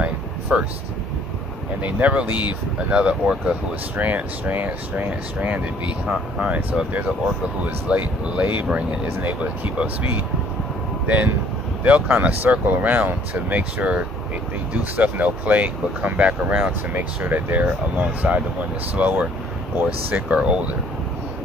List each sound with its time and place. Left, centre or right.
0.0 s a sound: right
1.8 s speech: right
8.6 s speech: centre
11.1 s speech: right